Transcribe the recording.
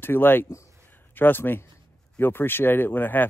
Too late. Trust me, you'll appreciate it when it happens.